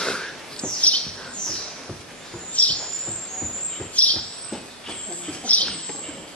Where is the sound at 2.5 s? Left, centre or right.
Left.